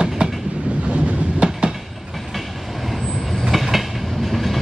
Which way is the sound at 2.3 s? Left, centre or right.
Centre.